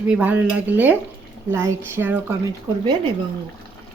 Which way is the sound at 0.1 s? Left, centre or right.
Centre.